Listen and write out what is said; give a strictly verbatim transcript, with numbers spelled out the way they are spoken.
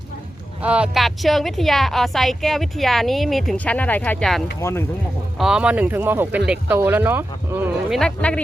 เอ่อกาบเชิงวิทยาเอ่อไซแก้ววิทยานี้มีถึงชั้นอะไรคะอาจารย์ มหนึ่งถึงมหก อ๋อมหนึ่งถึงมหกเป็นเด็กโตแล้วเนาะอืมมีนักนักเรียน